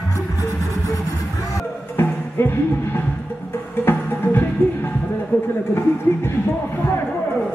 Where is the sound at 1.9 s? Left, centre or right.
Left.